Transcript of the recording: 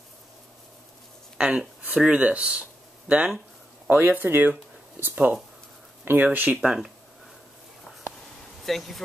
And through this. Then all you have to do is pull, and you have a sheet bend. Thank you for